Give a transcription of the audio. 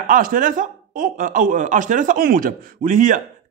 H3O أو H3O موجب، واللي هي.